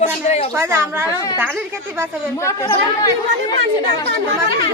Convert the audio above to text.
কয় যে আমরা ধানের খেতে বাঁচাবেন।